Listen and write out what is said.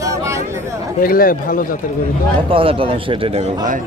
এগুলা ভালো জাতের গরু তো। কত হাজার টাকা দাম সেটা দেখো ভাই।